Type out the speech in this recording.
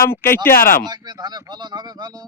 কেটে আরাম। লাগবে, ধানের ফলন হবে ভালো।